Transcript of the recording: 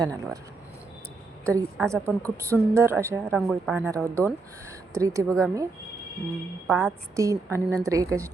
चॅनलवर. तरी आज आपण खूप सुंदर अशा रांगोळी पाहणार आहोत दोन. तर इथे बघा मी 5, 3 आणि नंतर एक अशी.